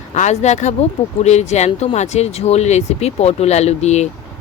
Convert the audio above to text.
আজ দেখাবো পুকুরের জ্যান্ত মাছের ঝোল রেসিপি পটল আলু দিয়ে।